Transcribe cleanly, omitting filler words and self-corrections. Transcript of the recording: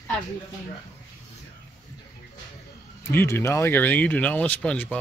Everything. You do not like everything. You do not want SpongeBob.